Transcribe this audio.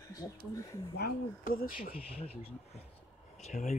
Wow, but this fucking.